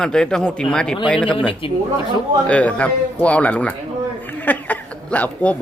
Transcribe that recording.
ตัวต้องฮู้ตี้มาตี้ไปนะครับเนอะ กิ๋นสุก เออ ครับ คั่วเอาหล่ะลุงหล่ะ ลาบคั่ว